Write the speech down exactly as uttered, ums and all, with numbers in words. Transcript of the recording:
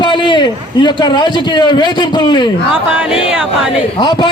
ఆపాలి ఈ యొక్క రాజకీయ వేధింపుల్ని. ఆపాలి, ఆపాలి. ఆపాలి.